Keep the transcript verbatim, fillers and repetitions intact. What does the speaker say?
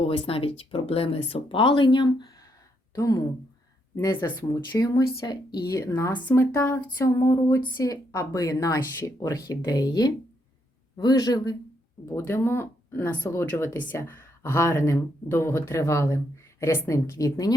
Когось навіть проблеми з опаленням. Тому не засмучуємося, і нас мета в цьому році, аби наші орхідеї вижили. Будемо насолоджуватися гарним довготривалим рясним квітненням.